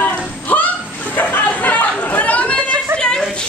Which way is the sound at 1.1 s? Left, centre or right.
Left.